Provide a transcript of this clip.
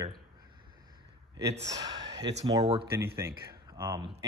It's more work than you think.